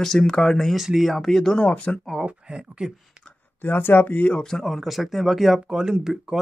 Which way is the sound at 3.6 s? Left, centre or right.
Left.